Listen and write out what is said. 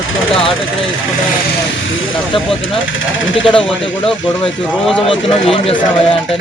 చేసుకుంటా ఆటో కిరాయి చేసుకుంటా నష్టపోతున్నా. ఇంటికాడ పోతే కూడా గొడవ అవుతుంది. రోజు పోతున్నావు, ఏం చేస్తున్నావు అంటే.